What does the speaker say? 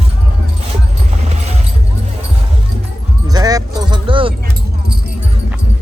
Zep tong sak de.